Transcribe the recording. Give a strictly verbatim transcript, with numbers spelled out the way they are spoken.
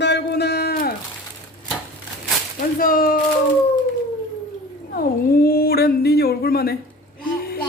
달고나 완성. 아, 오, 렌 린이 얼굴만 해.